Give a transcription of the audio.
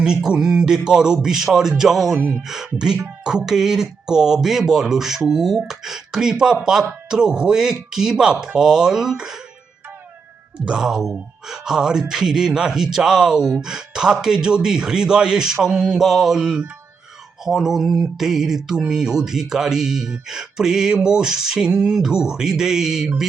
অগ্নিকুণ্ডে করো বিসর্জন, ভিক্ষুকের কবে বল সুখ? কৃপা পাত্র হয়ে কি বা ফল? দাও, আর ফিরে নাহি চাও, থাকে যদি হৃদয়ে সম্বল। অনন্তের তুমি অধিকারী, প্রেম সিন্ধু হৃদয়ে।